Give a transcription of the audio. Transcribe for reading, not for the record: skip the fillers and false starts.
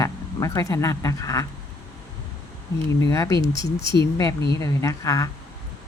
ไม่ค่อยถนัดนะคะ มีเนื้อเป็นชิ้นๆแบบนี้เลยนะคะ